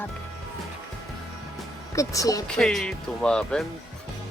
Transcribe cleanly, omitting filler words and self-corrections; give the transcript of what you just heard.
그치, 예쁘지? 토케이 도마뱀.